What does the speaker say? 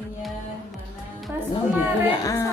Pas kemarin.